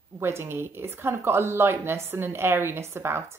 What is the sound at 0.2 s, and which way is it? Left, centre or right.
Speech, right.